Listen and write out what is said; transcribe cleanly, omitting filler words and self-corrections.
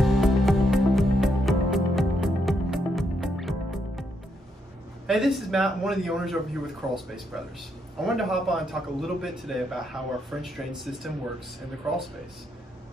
Hey, this is Matt, one of the owners over here with Crawlspace Brothers. I wanted to hop on and talk a little bit today about how our French drain system works in the crawl space.